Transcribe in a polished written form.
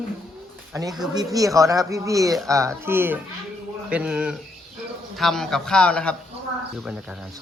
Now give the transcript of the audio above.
อันนี้คือพี่ๆเขานะครับ พี่ๆที่ เป็น ทำกับข้าวนะครับคือบรรยากาศการ